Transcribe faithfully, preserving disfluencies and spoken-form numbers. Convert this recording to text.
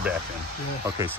Back in. Yes. Okay, so.